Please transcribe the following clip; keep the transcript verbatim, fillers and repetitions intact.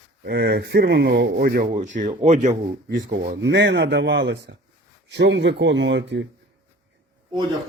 Е, Фірменного одягу чи одягу військового не надавалося. В чому виконувати? Одяг.